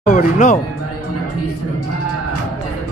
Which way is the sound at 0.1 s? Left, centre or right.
Left.